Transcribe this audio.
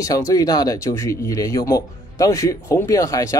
响最大的就是《一帘幽梦》。当时红遍海峡。